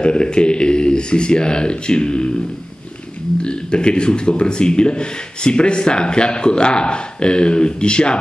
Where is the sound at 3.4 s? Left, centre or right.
Left.